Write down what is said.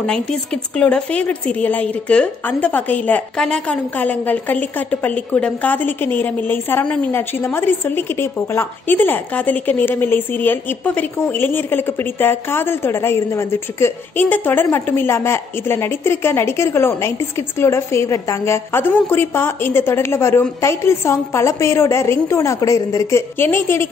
90s கிட்ஸ்களோட favourite சீரியலா இருக்கு. அந்த வகையில கனா காணும் காலங்கள், கள்ளிக்காட்டு பள்ளிக்கூடம், காதலிக்க நேரமில்லை, சரவணன் மீனாட்சி இந்த மாதிரி சொல்லிக்கிட்டே போகலாம். இதுல காதலிக்க நேரமில்லை சீரியல் இப்ப வரைக்கும் இளைஞர்களுக்கு பிடித்த காதல் தொடரா இருந்து வந்துட்டு இருக்கு. இந்த தொடர் மட்டும் இல்லாம இதுல நடித்திருக்க நடிகர்களும் 90s கிட்ஸ்களோட ஃபேவரட் தாங்க. அதுவும் குறிப்பா இந்த தொடர்ல வரும் டைட்டில் சாங் பல பேரோட ரிங் டோனா கூட இருந்திருக்கு. என்னை தேடி.